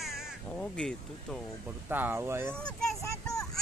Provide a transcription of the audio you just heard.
Oh gitu tuh, baru tahu ya. Udah satu.